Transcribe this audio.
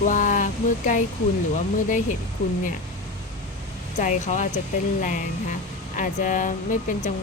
ว่าเมื่อใกล้คุณหรือว่าเมื่อได้เห็นคุณเนี่ย ใจเขาอาจจะเต้นแรงนะคะอาจจะไม่เป็นจัง